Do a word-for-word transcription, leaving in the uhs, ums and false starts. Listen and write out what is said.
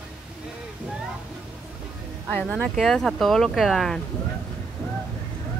Ahí andan aquellas a todo lo que dan.